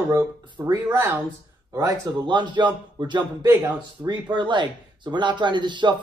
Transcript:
Rope, 3 rounds. All right, so the lunge jump, we're jumping big. Now it's 3 per leg. So we're not trying to just shuffle.